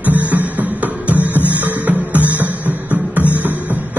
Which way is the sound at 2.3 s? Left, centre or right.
Left.